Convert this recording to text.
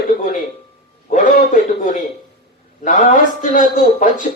పెట్టుకుని, గొడవ పెట్టుకుని, నా ఆస్తి నాకు పంచి.